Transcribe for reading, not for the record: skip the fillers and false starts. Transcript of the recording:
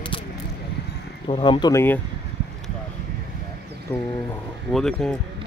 और हम तो नहीं हैं। तो वो देखें।